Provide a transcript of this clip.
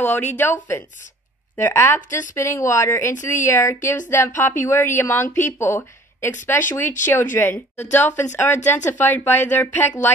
Hawelti dolphins. Their act of spitting water into the air gives them popularity among people, especially children. The dolphins are identified by their peg-like